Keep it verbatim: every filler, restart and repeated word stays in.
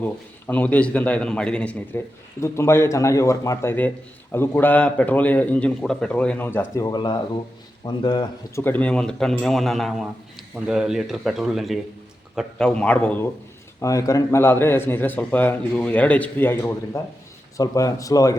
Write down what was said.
ಅನ್ನೋ ಉದ್ದೇಶದಿಂದ ಇದನ್ನು ಮಾಡಿದ್ದೀನಿ ಸ್ನೇಹಿತರೆ. ಇದು ತುಂಬ ಚೆನ್ನಾಗಿ ವರ್ಕ್ ಮಾಡ್ತಾಯಿದೆ. ಅದು ಕೂಡ ಪೆಟ್ರೋಲ್ ಇಂಜಿನ್ ಕೂಡ ಪೆಟ್ರೋಲ್ ಏನು ಜಾಸ್ತಿ ಹೋಗಲ್ಲ. ಅದು ಒಂದು ಹೆಚ್ಚು ಕಡಿಮೆ ಒಂದು ಟನ್ ಮೇವನ್ನು ನಾವು ಒಂದು ಲೀಟ್ರ್ ಪೆಟ್ರೋಲ್ನಲ್ಲಿ ಕಟಾವು ಮಾಡ್ಬೋದು. ಕರೆಂಟ್ ಮೇಲೆ ಆದರೆ ಸ್ನೇಹಿತರೆ, ಸ್ವಲ್ಪ ಇದು ಎರಡು ಎಚ್ ಪಿ ಆಗಿರೋದ್ರಿಂದ ಸ್ವಲ್ಪ ಸ್ಲೋ ಆಗಿ.